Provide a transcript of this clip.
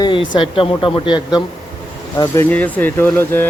এই সাইডটা মোটামুটি একদম ভেঙে গেছে। এটা হলো যে